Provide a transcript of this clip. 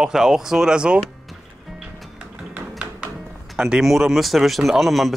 Braucht er auch so oder so. An dem Motor müsste er bestimmt auch noch mal ein